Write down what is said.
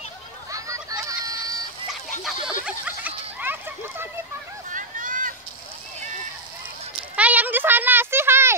Hai, yang di sana sih, hai.